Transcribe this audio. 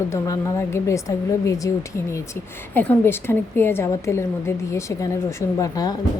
দম রান্নার আগে ব্রেস্তাগুলো ভেজে উঠিয়ে নিয়েছি। এখন বেশ খানিক পেঁয়াজ আবার তেলের মধ্যে দিয়ে সেখানে রসুন বাটা,